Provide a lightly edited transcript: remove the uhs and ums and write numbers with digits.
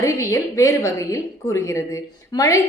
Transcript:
அறிவியல் வேறு வகையில் கூறுகிறது. மழை.